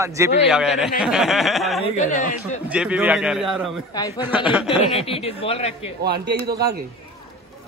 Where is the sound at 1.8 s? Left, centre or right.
Left.